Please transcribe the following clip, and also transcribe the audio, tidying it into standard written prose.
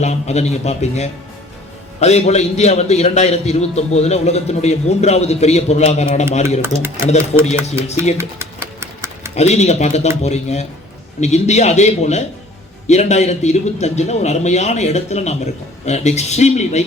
அதை நீங்கள் பார்ப்பீங்க. அதே போல் இந்தியா வந்து 2029இல் உலகத்தினுடைய மூன்றாவது பெரிய பொருளாதார நாடாக மாறி இருக்கும். Another 4 years you see it. அதையும் நீங்கள் பார்க்கத்தான் போறீங்க. இன்னைக்கு இந்தியா அதே போல 2025இல் ஒரு அருமையான இடத்துல நாம் இருக்கோம். எக்ஸ்ட்ரீம்லி.